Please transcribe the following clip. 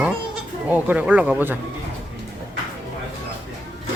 어? 그래, 올라가 보자.